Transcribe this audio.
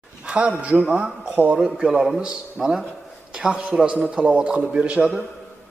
Har juma qori ukalarimiz mana Kahf surasini tilovat qilib berishadi.